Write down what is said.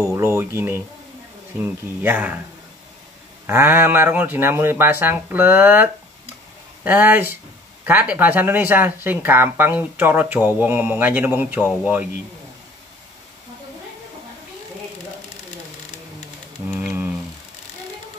Lho iki ne. Sing iki ya. Ah, marang dinamo pasang plek. Wis, gak bahasa Indonesia sing gampang cara Jawa ngomong anjene wong Jawa iki.